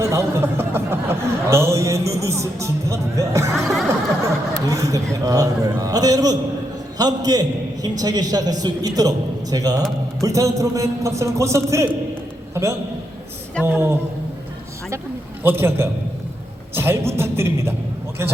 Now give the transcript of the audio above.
나온다. 너의 눈웃음 진타가 누구야? 이렇기 때문에. 아, 네. 아, 네, 여러분 함께 힘차게 시작할 수 있도록 제가 불타는 트롯맨 탑7 콘서트를 하면 어떻게 할까요? 잘 부탁드립니다.